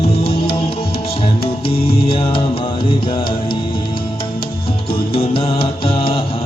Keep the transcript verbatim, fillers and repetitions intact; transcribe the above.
শ্যামলি আমার গায়ে তুলনা।